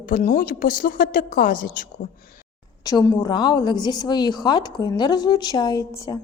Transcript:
Пропоную послухати казочку. Чому равлик зі своєю хаткою не розлучається?